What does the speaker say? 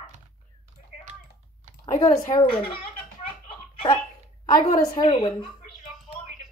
I got his heroin. I got his heroin.